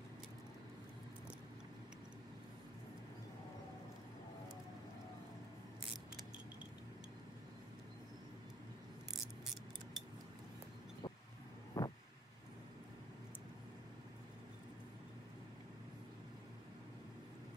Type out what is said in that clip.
(no speech)